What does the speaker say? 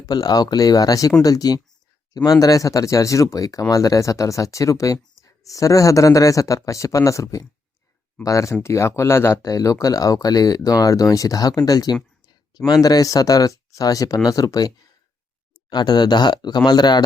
आवकले 1200 क्विंटलची, किमान दर आहे 7400 रुपये, कमाल दर आहे 7700 रुपये, सर्वसाधारण दर आहे 7550 रुपये. बाजार समिती अकोला जात आहे लोकल. अवकाले 2210 क्विंटलची, किमान दर आहे 7650 रुपये, 8010, कमाल दर आहे.